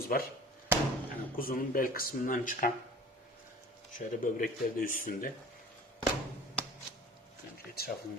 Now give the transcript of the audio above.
Var. Yani kuzunun bel kısmından çıkan şöyle böbrekleri de üstünde. Önce etrafını.